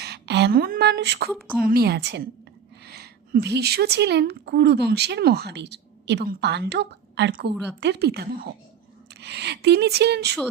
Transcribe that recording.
এমন মানুষ খুব কমই আছেন। ভীষ্ম ছিলেন কুরুবংশের মহাবীর এবং পাণ্ডব আর কৌরবদের পিতামহ। তিনি ছিলেন।